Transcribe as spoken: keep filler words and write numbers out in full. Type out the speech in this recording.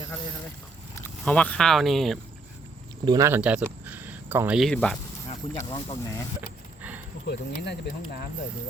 เพราะว่าข้าวนี่ ดูน่าสนใจสุดกล่องละยี่สิบบาท อ่ะคุณอยากลองกล่องไหน เผื่อตรงนี้น่าจะเป็นห้องน้ำเลยดู